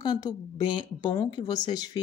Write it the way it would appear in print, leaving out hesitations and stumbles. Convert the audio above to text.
Canto bem bom que vocês